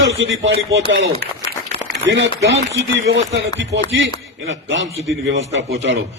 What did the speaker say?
સુધી પાણી પહોંચાડો. જેના ગામ સુધી વ્યવસ્થા નથી પહોંચી એના ગામ સુધીની વ્યવસ્થા પહોંચાડો.